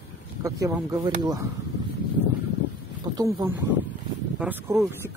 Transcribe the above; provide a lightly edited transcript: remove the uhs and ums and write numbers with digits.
Как я вам говорила, потом вам раскрою секрет.